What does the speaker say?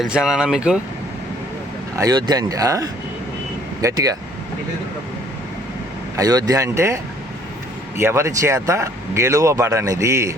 తెలుసా నాన్న మీకు అయోధ్య అంటే? గట్టిగా. అయోధ్య అంటే ఎవరి చేత గెలువబడనిది.